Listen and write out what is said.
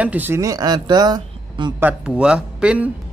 Di sini ada 4 buah pin.